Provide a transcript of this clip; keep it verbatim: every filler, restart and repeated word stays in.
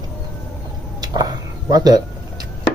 À, quá tuyệt.